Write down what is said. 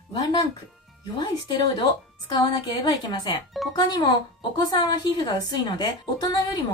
ワンランク弱いステロイドを使わなければいけません。他にもお子さんは皮膚が薄いので、大人よりも